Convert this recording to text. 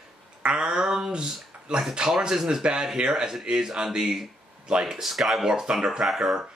Arms, like the tolerance isn't as bad here as it is on the like Skywarp Thundercracker.